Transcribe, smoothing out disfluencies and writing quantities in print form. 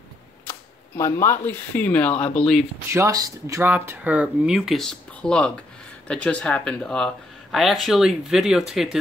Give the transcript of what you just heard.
My Motley female, I believe, just dropped her mucus plug. That just happened. I actually videotaped it.